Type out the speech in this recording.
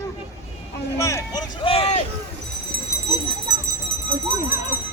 출발! 바로 출발!